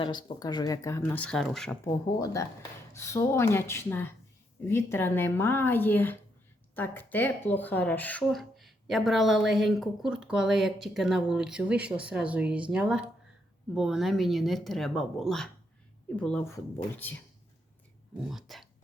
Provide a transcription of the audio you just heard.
Зараз покажу, яка в нас хороша погода. Сонячна, вітра немає, так тепло, хорошо. Я брала легеньку куртку, але як тільки на вулицю вийшла, сразу її зняла, бо вона мені не треба була. І була в футболці. От.